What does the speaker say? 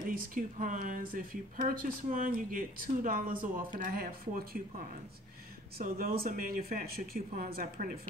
These coupons, if you purchase one, you get $2 off, and I have 4 coupons. So those are manufacturer coupons I printed from.